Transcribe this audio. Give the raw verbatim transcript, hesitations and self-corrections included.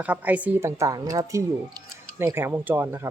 นะครับ ไอ ซี ต่างๆนะครับที่อยู่ ในแผงวงจรนะครับ